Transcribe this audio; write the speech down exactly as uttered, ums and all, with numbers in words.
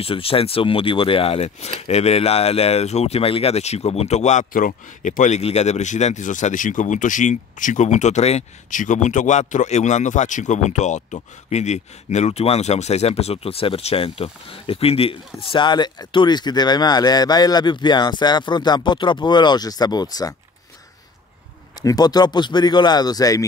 Senza un motivo reale. Eh, la, la sua ultima cliccata è cinque punto quattro e poi le cliccate precedenti sono state cinque punto cinque, cinque punto tre, cinque punto quattro e un anno fa cinque punto otto, quindi nell'ultimo anno siamo stati sempre sotto il sei per cento e quindi sale. Tu rischi te vai male, eh? Vai là più piano, stai affrontando un po' troppo veloce sta pozza, un po' troppo spericolato sei.